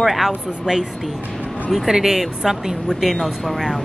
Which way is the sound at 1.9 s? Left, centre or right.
Centre.